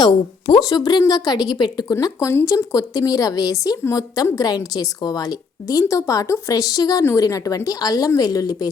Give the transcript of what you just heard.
ఉప్పు, శుభ్రంగా కడిగి పెట్టుకున్న కొంచెం కొత్తిమీర వేసి మొత్తం గ్రైండ్ చేసుకోవాలి. దీంతో పాటు ఫ్రెష్గా నూరినటువంటి అల్లం వెల్లుల్లి పేస్ట్.